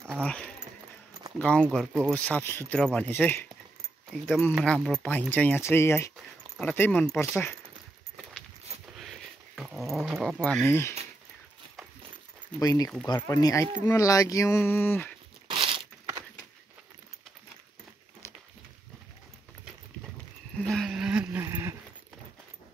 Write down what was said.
गाउँघरको साफसुग्रो भने चाहिँ एकदम राम्रो पाइन्छ यहाँ चाहिँ है, मलाई त्यही मनपर्छ। अब हामी बहिनीको घर पनि आइपुग्न लाग्यौँ।